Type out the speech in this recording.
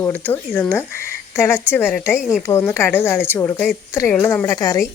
കൊടുത്തു. ഇതൊന്ന് തിളച്ച് വരട്ടെ. ഇനിയിപ്പോൾ ഒന്ന് കടുക് താളിച്ച് കൊടുക്കുക. ഇത്രയേ ഉള്ളൂ നമ്മുടെ കറി.